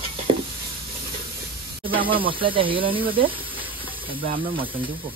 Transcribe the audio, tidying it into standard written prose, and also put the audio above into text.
ଏବେ ଆମର ମସଲାଟା ହେଇଗଲାଣି ବୋଧେ। ଏବେ ଆମେ ମଟନଟିକୁ।